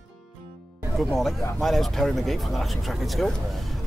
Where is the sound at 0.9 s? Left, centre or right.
Centre.